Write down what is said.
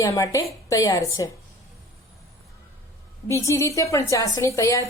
માટે તૈયાર છે. બીજી રીતે પણ ચાસણી તૈયાર.